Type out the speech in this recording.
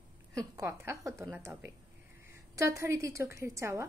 কথা হতো না। তবে যথারীতি চোখের চাওয়া।